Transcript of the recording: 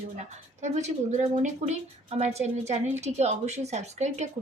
না। তাই বলছি বন্ধুরা, মনে করি আমার চ্যানেলটিকে অবশ্যই সাবস্ক্রাইবটা।